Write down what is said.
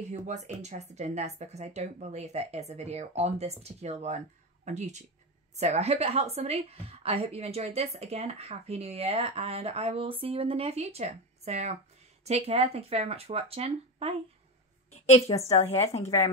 Who was interested in this, because I don't believe there is a video on this particular one on YouTube. So I hope it helps somebody. I hope you enjoyed this. Again, Happy New Year, and I will see you in the near future. So take care. Thank you very much for watching. Bye. If you're still here, thank you very much.